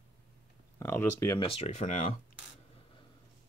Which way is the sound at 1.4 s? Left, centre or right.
Left.